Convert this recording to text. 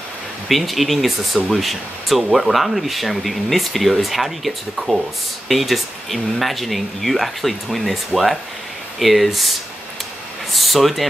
Binge eating is a solution. So what I'm going to be sharing with you in this video is how do you get to the cause. Me just imagining you actually doing this work is so damn